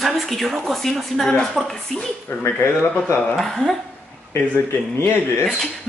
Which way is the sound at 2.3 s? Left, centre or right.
Left.